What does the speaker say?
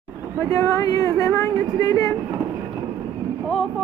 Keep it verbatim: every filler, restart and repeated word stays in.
Hadi Ömer Yağız, hemen götürelim. Of.